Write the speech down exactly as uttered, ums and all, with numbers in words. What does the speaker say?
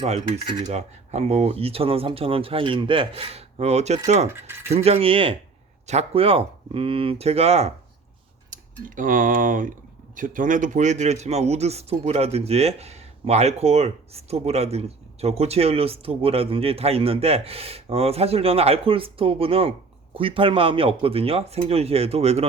알고 있습니다. 한 뭐 이천 원, 삼천 원 차이인데 어, 어쨌든 굉장히 작고요. 음, 제가 어, 전에도 보여드렸지만 우드 스토브라든지 뭐 알코올 스토브라든지 저 고체 연료 스토브라든지 다 있는데 어, 사실 저는 알코올 스토브는 구입할 마음이 없거든요. 생존 시에도. 왜 그런